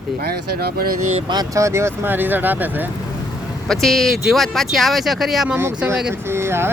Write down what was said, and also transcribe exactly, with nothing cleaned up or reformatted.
બાયોસાઇડ વાપરવાથી પાંચ છ દિવસમાં રિઝલ્ટ આપે છે. પછી જીવાત પાછી આવે છે ખરી આમ અમુક સમય? પછી આવે.